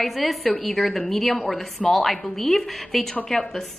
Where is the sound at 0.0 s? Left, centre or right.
Centre.